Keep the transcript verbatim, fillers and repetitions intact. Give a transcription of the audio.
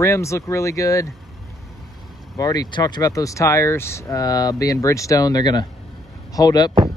Rims look really good. I've already talked about those tires uh, being Bridgestone. They're gonna hold up.